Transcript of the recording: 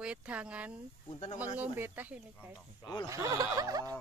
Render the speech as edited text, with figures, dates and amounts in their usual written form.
Wedangan mengombe teh ini, guys. Oh.